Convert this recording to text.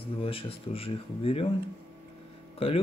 Два, сейчас тоже их уберем.